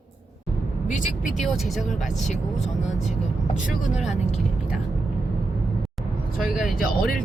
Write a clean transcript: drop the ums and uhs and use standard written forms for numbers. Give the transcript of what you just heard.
뮤직비디오 제작을 마치고 저는 지금 출근을 하는 길입니다. 저희가 이제 어릴